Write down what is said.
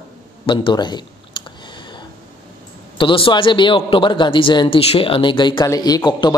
બનતો રહે. તો દોસ્તો, આજે 2 ઓક્ટોબર ગાંધી જયંતિ છે અને ગઈકાલે 1 ઓક્ટોબર.